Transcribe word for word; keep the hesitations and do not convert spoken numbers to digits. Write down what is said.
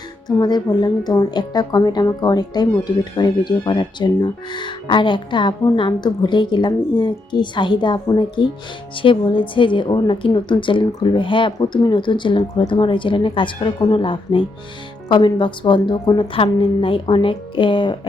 তোমাদের বললামই তো, একটা কমেন্ট আমাকে অনেকটাই মোটিভেট করে ভিডিও করার জন্য। আর একটা আপুর নাম তো ভুলেই গেলাম, কি শাহিদা আপু নাকি, সে বলেছে যে ও নাকি নতুন চ্যানেল খুলবে। হ্যাঁ আপু, তুমি নতুন চ্যানেল খোলো, তোমার ওই চ্যানেলে কাজ করে কোনো লাভ নেই। কমেন্ট বক্স বন্ধ, কোনো থাম্বনেল নাই, অনেক।